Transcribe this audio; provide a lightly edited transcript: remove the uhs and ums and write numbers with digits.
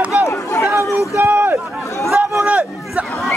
Zamuka! Zamure!